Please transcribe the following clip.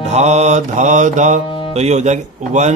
धा धा धा, तो ये हो जाएगा 1।